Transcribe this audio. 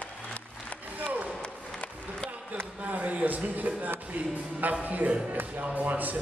You know, the fact of the matter is we could not be up here if y'all weren't sitting.